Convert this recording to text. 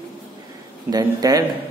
Then 10.